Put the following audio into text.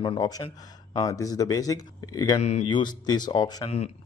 Option. This is the basic. You can use this option.